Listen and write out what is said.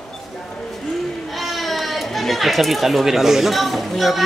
Service चालू हो गई। चालू है ना?